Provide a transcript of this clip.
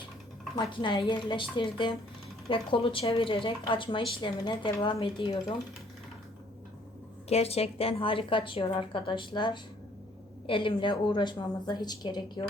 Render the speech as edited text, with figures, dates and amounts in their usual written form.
Makineye yerleştirdim ve kolu çevirerek açma işlemine devam ediyorum. Gerçekten harika açıyor arkadaşlar. Elimle uğraşmamıza hiç gerek yok.